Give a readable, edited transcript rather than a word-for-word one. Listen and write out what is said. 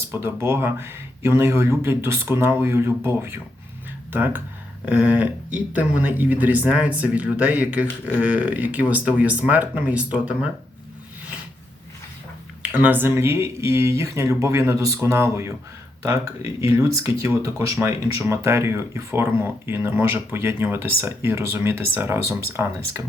Господа Бога, і вони його люблять досконалою любов'ю. Так? І тим вони і відрізняються від людей, які властиво є смертними істотами на землі, і їхня любов є недосконалою. Так? І людське тіло також має іншу матерію і форму, і не може поєднуватися і розумітися разом з ангельським.